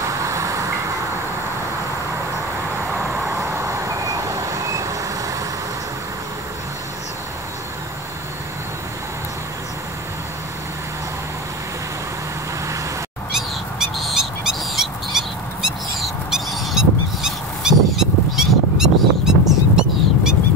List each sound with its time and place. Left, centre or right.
0.3 s vehicle: right
3.3 s vehicle: right
13.7 s bird: centre